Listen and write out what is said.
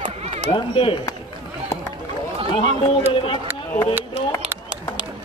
Den dök. Men han går där i vattnet och det är ju bra.